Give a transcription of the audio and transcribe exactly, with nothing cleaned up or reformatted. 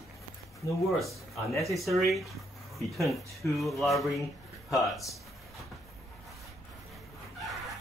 No words are necessary between two loving hearts.